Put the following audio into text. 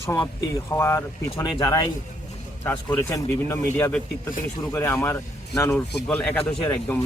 সমাপ্তি হওয়ার পিছনে যারাই কাজ করেছেন, বিভিন্ন মিডিয়া ব্যক্তিত্ব থেকে শুরু করে আমার নানুর ফুটবল একাদশের একদম।